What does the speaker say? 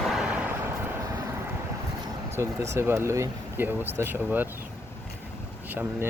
চলতেছে ভালোই। কি অবস্থা সবার? সামনে।